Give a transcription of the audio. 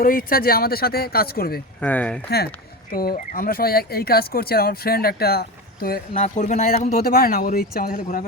ওর ইচ্ছা যে আমাদের সাথে কাজ করবে। হ্যাঁ। হ্যাঁ, তো আমরা সবাই এই কাজ করছি, আর আমার ফ্রেন্ড একটা তো না করবে না এরকম তো হতে পারে না, ওর ইচ্ছা আমাদের সাথে ঘোরাফেরা।